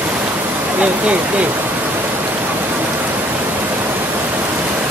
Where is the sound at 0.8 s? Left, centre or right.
Right.